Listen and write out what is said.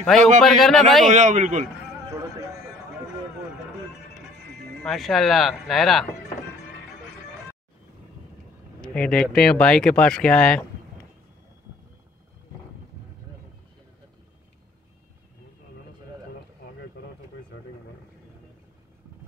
भाई ऊपर करना भाई। हो जाओ बिल्कुल। माशाअल्लाह नायरा। ये देखते हैं भाई के पास क्या है।